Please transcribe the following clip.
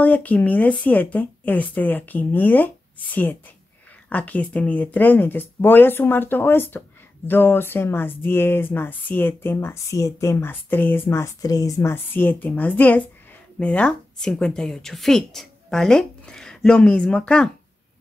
De aquí mide 7, este de aquí mide 7. Aquí este mide 3, entonces voy a sumar todo esto. 12 más 10 más 7 más 7 más 3 más 3 más 7 más 10 me da 58 feet, ¿vale? Lo mismo acá.